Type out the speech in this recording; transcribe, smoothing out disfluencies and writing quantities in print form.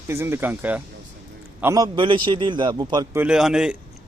Bizimdi kanka ya. Ama böyle şey değildi ha. Bu park böyle hani.